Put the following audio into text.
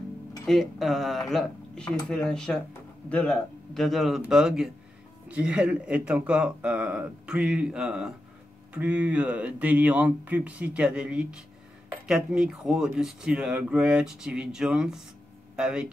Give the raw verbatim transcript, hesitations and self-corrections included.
Et euh, là, j'ai fait l'achat de la Doodlebug, qui elle est encore euh, plus, euh, plus euh, délirante, plus psychédélique. Quatre micros de style euh, Gretsch, T V Jones, avec